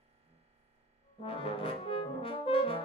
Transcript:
(no speech)